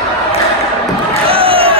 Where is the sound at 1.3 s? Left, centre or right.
Right.